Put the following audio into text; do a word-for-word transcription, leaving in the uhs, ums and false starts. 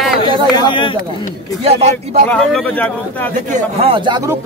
पहुंचेगा, यहाँ पहुंचेगा। यह बात की बात हम लोग को जागरूकता। देखिए, हाँ, जागरूक।